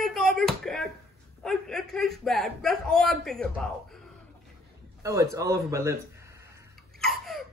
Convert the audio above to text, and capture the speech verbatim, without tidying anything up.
A garbage can. It, it tastes bad. That's all I'm thinking about. Oh, it's all over my lips.